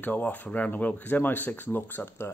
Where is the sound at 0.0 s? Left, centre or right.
Left.